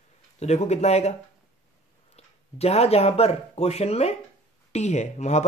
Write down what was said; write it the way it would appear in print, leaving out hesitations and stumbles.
तो देखो कितना आएगा, जहां जहां पर क्वेश्चन में t है वहां पर।